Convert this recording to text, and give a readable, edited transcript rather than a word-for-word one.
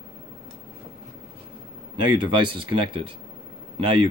Now your device is connected. Now you